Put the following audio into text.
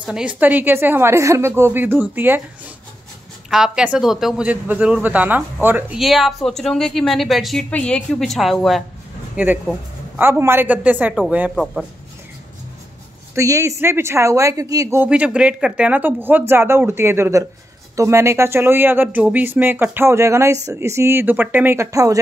इस तरीके से हमारे घर में गोभी धुलती है। आप कैसे धोते हो मुझे ज़रूर बताना। और ये आप सोच रहे होंगे कि मैंने बेडशीट पे ये क्यों बिछाया हुआ है, ये देखो अब हमारे गद्दे सेट हो गए हैं प्रॉपर। तो ये इसलिए बिछाया हुआ है क्योंकि गोभी जब ग्रेट करते हैं ना तो बहुत ज़्यादा उड़ती है इधर उधर। तो मैंने कहा चलो ये अगर जो भी इसमें इकट्ठा हो जाएगा ना, इसी दुपट्टे में इकट्ठा हो जाएगा।